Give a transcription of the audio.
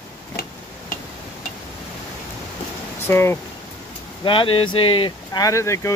So that is a adit that goes